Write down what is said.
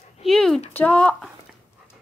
You dog.